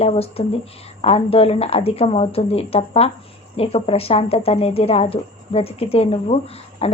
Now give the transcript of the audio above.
వస్తుంది. ఆందోళన అధికమవుతుంది తప్ప నీకు ప్రశాంతత అనేది రాదు. బ్రతికితే నువ్వు.